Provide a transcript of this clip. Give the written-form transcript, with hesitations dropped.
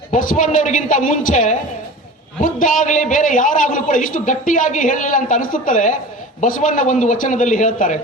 ಬಸವಣ್ಣವರಿಗಿಂತ ಮುಂಚೆ ಬುದ್ಧ ಆಗಲಿ ಬೇರೆ ಯಾರಾಗಲೂ ಕೂಡ ಇಷ್ಟು ಗಟ್ಟಿಯಾಗಿ ಹೇಳಲಿಲ್ಲ ಅಂತ ಅನಿಸುತ್ತದೆ. ಬಸವಣ್ಣ ಒಂದು ವಚನದಲ್ಲಿ ಹೇಳ್ತಾರೆ.